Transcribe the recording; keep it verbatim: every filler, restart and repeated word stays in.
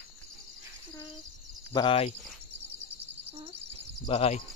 Bye. Bye.